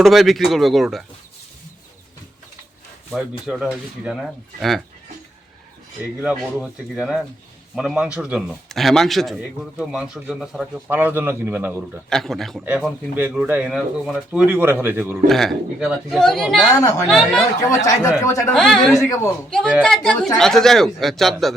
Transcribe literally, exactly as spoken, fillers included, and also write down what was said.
ছোট ভাই বিক্রি করবে গরুটা। ভাই, বিষয়টা হচ্ছে কি জানেন? হ্যাঁ। এইগুলা গরু হচ্ছে কি জানেন, মানে মাংসের জন্য। হ্যাঁ, মাংসের জন্য। এই গরু তো মাংসের জন্য ছাড়া কেউ পালার জন্য কিনবে না গরুটা। এখন এখন এখন কিনবে এই গরুটা, এনারা তো মানে তৈরি করে ফেলেছে গরুটা। হ্যাঁ। কি কথা, ঠিক আছে? না না, হয় না, কেবল চার দাঁত, কেবল চার দাঁত বেরিয়েছে কেবল। কেবল চার দাঁত হয়েছে। আচ্ছা, যাই হোক, চার দাঁত।